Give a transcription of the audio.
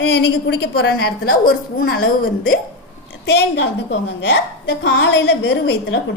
நீங்கள் குடிக்க போகிற நேரத்தில் ஒரு ஸ்பூன் அளவு வந்து தேன் கலந்துக்கோங்க. இந்த காலையில் வெறும் வயிற்றுல.